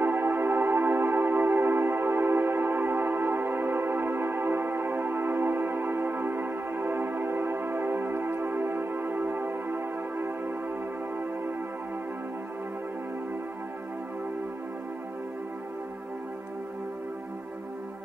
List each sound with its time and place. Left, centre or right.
0.0 s music: right